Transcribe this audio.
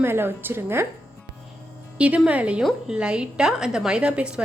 மேலே வச்சுருங்க. இது மேலேயும் லைட்டாக அந்த மைதா பேஸ்ட்.